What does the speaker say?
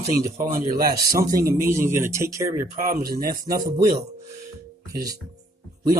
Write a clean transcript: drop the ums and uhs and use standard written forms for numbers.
To fall into your lap. Something amazing is going to take care of your problems, and nothing will. Because we